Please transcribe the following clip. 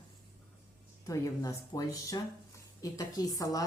То є в нас Польща. І такий салат.